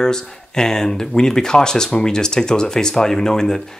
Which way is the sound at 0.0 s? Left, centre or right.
Centre.